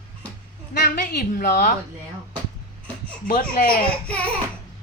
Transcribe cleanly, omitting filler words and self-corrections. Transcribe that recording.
นางไม่อิ่มเหรอ หมดแล้ว เบิร์ดแล้ว